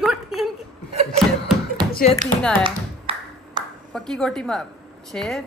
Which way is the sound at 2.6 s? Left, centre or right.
Centre.